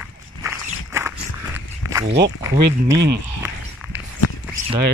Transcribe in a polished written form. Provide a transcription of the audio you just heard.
Walk with me. Dahil